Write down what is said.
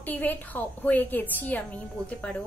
Motivate হয়ে গেছি আমি বলতে পারো।